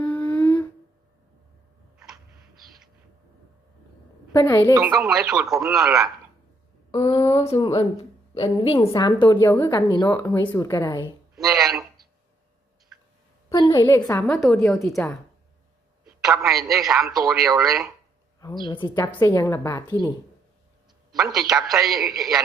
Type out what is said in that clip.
เพิ่นให้เลข ตรงกับหวยสูตรผมนั่นล่ะ โอ้ ซุมอันวิ่งสามตัวเดียวคือกันนี่เนาะ หวยสูตรก็ได้ แม่น เพิ่นให้เลขสามมาตัวเดียวติจ้ะ ครับ ให้เลขสามตัวเดียวเลย เอา แล้วสิจับใส่หยังละบาดที่นี่ มันสิจับใส่อั